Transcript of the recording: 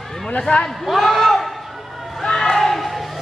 Imulasan!